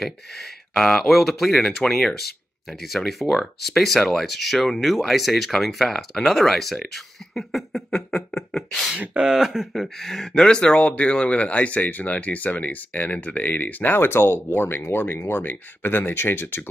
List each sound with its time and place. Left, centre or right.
0.0 s speech: centre
8.9 s speech: centre; by 16.6 s left